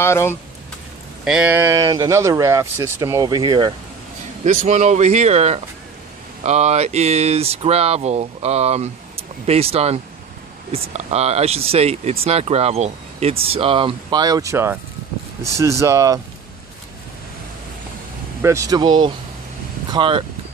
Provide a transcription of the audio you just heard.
Bottom, and another raft system over here. This one over here is gravel, based on, I should say it's not gravel, it's biochar. This is vegetable